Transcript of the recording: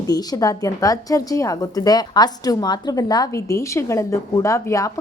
ದೇಶದಾದ್ಯಂತ ಚರ್ಚೆಯಾಗುತ್ತಿದೆ. ಅಷ್ಟು ಮಾತ್ರವಲ್ಲ, ವಿದೇಶಗಳಲ್ಲೂ ಕೂಡ ವ್ಯಾಪಕ.